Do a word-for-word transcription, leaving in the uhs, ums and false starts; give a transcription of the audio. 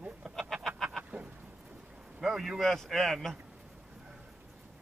No, U S N.